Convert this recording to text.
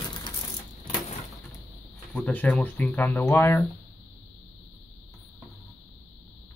Put the Shermo's thing on the wire.